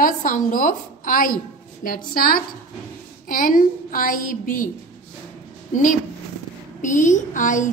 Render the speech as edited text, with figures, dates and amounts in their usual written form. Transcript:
The sound of I. Let's start. NIB, nib. PIG.